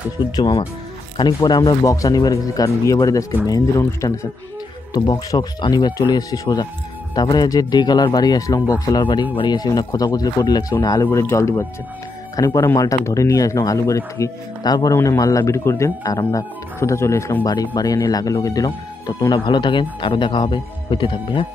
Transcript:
সূর্য মামা। খানিক পরে আমরা বক্স আনিবার গেছি, কারণ বিয়ে বাড়িতে আজকে মেহেন্দির অনুষ্ঠান আছে। তো বক্স টক্স আনিবার চলে এসেছি সোজা। তারপরে যে ডেকালার বাড়ি আসলাম, বক্সওয়ালার বাড়ি বাড়ি এসে ওনার খোঁজাখুঁজি করে লাগছে, উনি আলু বাড়ির জল দিবাচ্ছে। খানিক পরে মালটা ধরে নিয়ে আসলাম আলু বাড়ির থেকে। তারপরে উনি মাল্লা বের করে দিন আর আমরা সোজা চলে আসলাম বাড়ি। বাড়ি এনে লাগে লোকে দিলাম। তো তোমরা ভালো থাকেন, আরও দেখা হবে, হইতে থাকবে। হ্যাঁ।